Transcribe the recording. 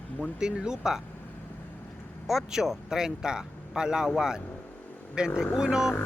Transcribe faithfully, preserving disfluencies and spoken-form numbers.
Muntinlupa. eight thirty, Palawan. twenty-one.